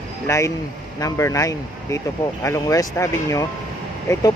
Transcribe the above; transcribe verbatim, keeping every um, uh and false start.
Line number nine dito po along West Avenue. Ito.